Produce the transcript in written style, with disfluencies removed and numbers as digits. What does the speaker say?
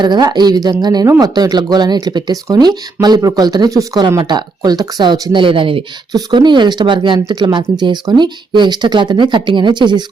కదా, ఈ విధంగా నేను మొత్తం ఇట్లా గోళని ఇట్లా పెట్టేసుకొని మళ్ళీ ఇప్పుడు కొలతని చూసుకోవాలన్నమాట. కొలతకు వచ్చిందా లేదా అనేది చూసుకొని ఎక్స్ట్రా మార్కింగ్ అంతా ఇట్లా మార్కింగ్ చేసుకొని ఈ ఎక్స్ట్రా క్లాత్ అనేది కటింగ్ అనేది చేసేసుకోవాలి.